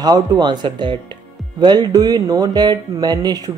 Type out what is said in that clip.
How to answer that? Well, do you know that many students